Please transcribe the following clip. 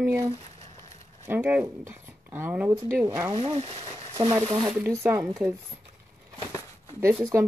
Okay, I don't know what to do. I don't know. Somebody gonna have to do something, because this is gonna